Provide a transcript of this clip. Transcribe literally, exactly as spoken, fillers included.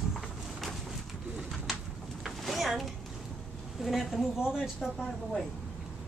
And you're gonna have to move all that stuff out of the way.